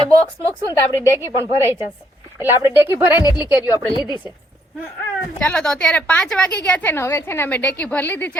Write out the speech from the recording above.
Box મૂકશું ને તો આપણી ડેકી પણ ભરાઈ જશે. એટલે આપણી ડેકી ભરાય ને એટલી કેરીઓ આપણે લીધી છે. ચાલો, તો અત્યારે 5 વાગી ગયા છે ને હવે છે ને અમે ડેકી ભરી લીધી છે.